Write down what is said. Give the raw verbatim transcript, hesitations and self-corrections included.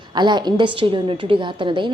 అలా ఇండస్ట్రీలో నటుడిగా తనదైన